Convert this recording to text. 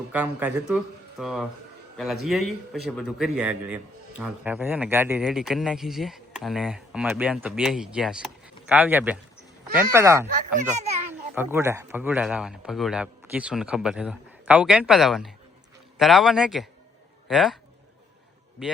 કામકાજ હતું તો પેલા જઈ આવીએ, પછી બધું કરીએ આગળ એમ. હાલ, આપણે છે ને ગાડી રેડી કરી નાખી છે અને અમારી બેન તો બેસી ગયા છે. કાવ્યા બેન, કેન પર જવાના? આમ તો ભગુડા, ભગુડા જવાના, ભગુડા. કીસુને ખબર છે તો. કાવું કેન પર જવાને? તારે આવવાને હે કે હે?